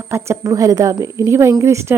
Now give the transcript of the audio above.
പച്ചപ്പും ഹരിതാഭയും എനിക്ക് ഭയങ്കര ഇഷ്ടമാണ്.